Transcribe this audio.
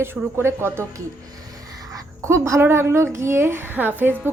শুরু করে কত কি। খুব ভালো লাগলো গিয়ে। ফেসবুক।